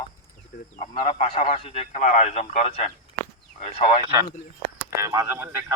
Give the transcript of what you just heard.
আপনারা পাশাপাশি যে খেলার আয়োজন করেছেন, সবাই মাঝে মধ্যে।